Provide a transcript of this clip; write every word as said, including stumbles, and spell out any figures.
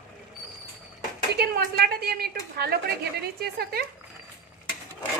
Chicken মশলাটা দিয়ে আমি একটু ভালো করে ঘেটে নিচ্ছি এর সাথে।